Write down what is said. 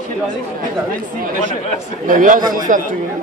No, you have sister too.